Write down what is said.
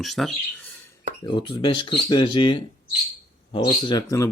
35-40 dereceyi hava sıcaklığını.